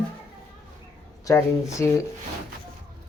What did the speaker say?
4 ইঞ্চি।